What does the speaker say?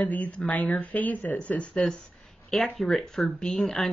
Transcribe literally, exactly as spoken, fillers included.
Of these minor phases. Is this accurate for being on